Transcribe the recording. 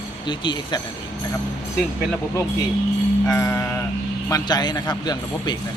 หรือ GXZ นั่นเองนะครับ ซึ่งเป็นระบบลมที่ มั่นใจนะครับเรื่องระบบเบรกนะ